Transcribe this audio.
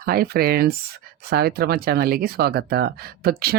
Hi friends, Savitramma ಚಾನಲಿಗೆ ಸ್ವಾಗತ. ತಕ್ಷಣ.